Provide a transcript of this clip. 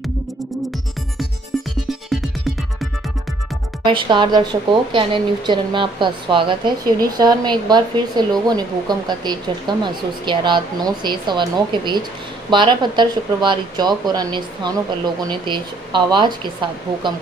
नमस्कार दर्शकों, KNN news channel में आपका स्वागत है। सिवनी शहर में एक बार फिर से लोगों ने भूकंप का तेज झटका महसूस किया। रात 9 से 9:15 के बीच 12 पत्थर, शुक्रवारी चौक और अन्य स्थानों पर लोगों ने तेज आवाज के साथ भूकंप।